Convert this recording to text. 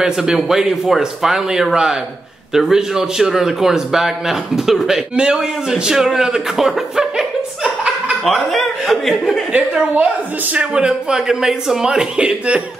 Fans have been waiting for has finally arrived. The original Children of the Corn is back now on Blu-ray. Millions of Children of the Corn fans. Are there? I mean, if there was, this shit would have fucking made some money. It did.